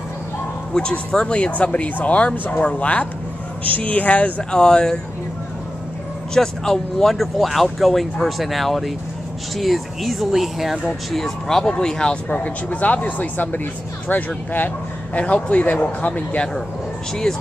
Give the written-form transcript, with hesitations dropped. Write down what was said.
which is firmly in somebody's arms or lap. She has just a wonderful outgoing personality. She is easily handled. She is probably housebroken. She was obviously somebody's treasured pet, and hopefully they will come and get her. She is